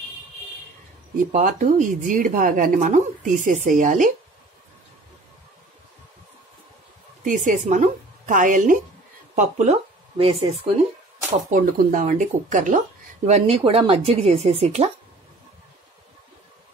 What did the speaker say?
ఈ పార్టు, ఈ జీడి భాగాన్ని మనం తీసేసేయాలి. తీసేసి మనం కాయల్ని పప్పులో వేసేసుకొని పప్పు వండుకుందామండి కుక్కర్లో. ఇవన్నీ కూడా మజ్జిగ చేసేసి ఇట్లా.